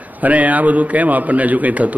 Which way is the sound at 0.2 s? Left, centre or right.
Right.